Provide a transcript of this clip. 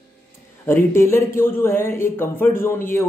Retailer को जो है एक कंफर्ट जोन ये।